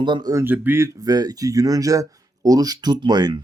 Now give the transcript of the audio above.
Önce 1 ve 2 gün önce oruç tutmayın.